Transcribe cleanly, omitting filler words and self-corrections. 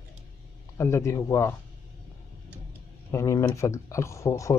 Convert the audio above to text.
الذي هو يعني منفذ الخروج.